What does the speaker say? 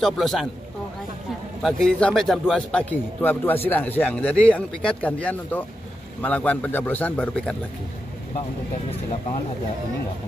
Coblosan. Pagi sampai jam 2 pagi, 2 siang. Jadi yang piket gantian untuk melakukan pencoblosan baru piket lagi. Pak, untuk teknis di lapangan ada ini nggak?